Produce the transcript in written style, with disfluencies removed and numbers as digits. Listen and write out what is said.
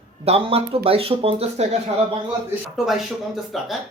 দাম মাত্র 2250 টাকা, সারা বাংলাদেশ মাত্র 2250 টাকা।